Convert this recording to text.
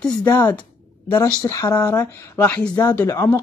تزداد درجة الحرارة راح يزداد العمق.